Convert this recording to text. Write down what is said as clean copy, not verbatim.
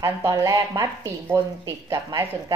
ขั้นตอนแรกมัดปีกบนติดกับไม้ส่วนกลาง